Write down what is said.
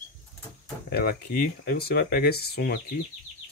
Ela aqui. Aí você vai pegar esse sumo aqui.